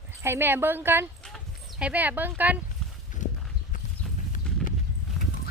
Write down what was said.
ให้แม่เบิ่งกัน ให้แม่เบิ่งกัน